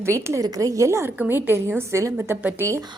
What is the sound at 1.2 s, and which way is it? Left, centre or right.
Speech, right.